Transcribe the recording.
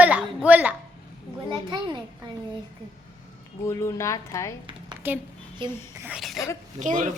ગોલા ગોલા ગોલા થાય ને પાણી આઈસ્ક્રીમ. ગોલું ના થાય. કેમ કેમ કેવી?